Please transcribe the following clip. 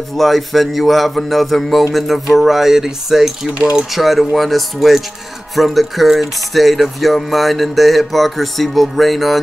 Life and you have another moment of variety's sake, you will try to want to switch from the current state of your mind, and the hypocrisy will reign on.